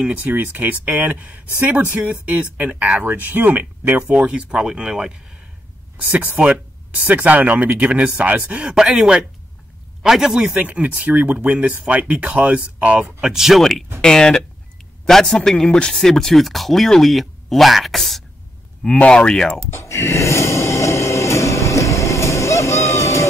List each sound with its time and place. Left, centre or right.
0.0 s speech: right
0.3 s speech: right
4.1 s speech: right
5.9 s speech: right
8.7 s speech: centre
10.4 s speech: right
13.2 s speech: centre
13.6 s speech: centre
18.9 s speech: left
19.7 s music: left